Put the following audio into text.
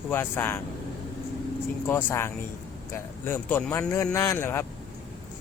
คือว่าสร้าง สิ่งก่อสร้างนี่ก็เริ่มต้นมาเนิ่นนานแล้วครับ